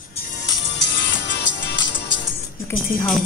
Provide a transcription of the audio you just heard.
You can see how